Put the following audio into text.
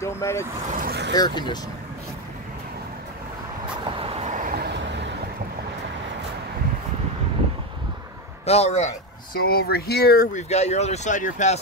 Dometic air conditioner. All right, so over here, we've got your other side of your